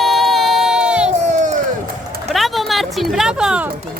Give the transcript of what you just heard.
Brawo, Marcin, brawo!